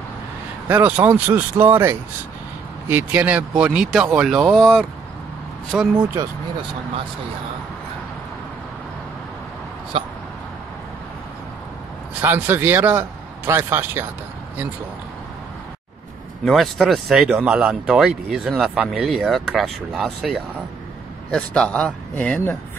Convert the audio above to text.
Pero son sus flores y tiene bonito olor. Son muchos, mira, son más allá. So, Sansevieria trifasciata en flor. Nuestra Sedum allantoides en la familia Crassulaceae está en